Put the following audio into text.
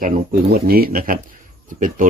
จารย์หลวงปืองวดนี้นะครับ จะเป็นตัว